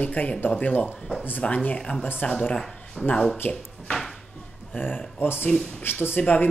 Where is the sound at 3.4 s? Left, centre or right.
Left.